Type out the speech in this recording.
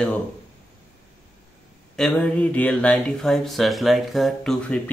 देखो Eveready DL95 search light का 250